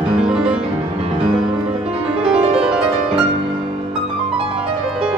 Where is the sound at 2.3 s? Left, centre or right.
Right.